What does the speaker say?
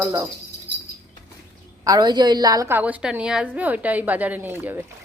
দাও। আর ওই যে ওই লাল কাগজটা নিয়ে আসবে, ওইটাই বাজারে নিয়ে যাবে।